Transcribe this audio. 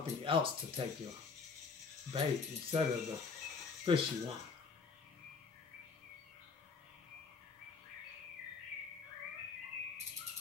Else to take your bait instead of the fish you want.